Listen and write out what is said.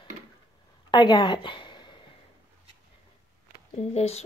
I got this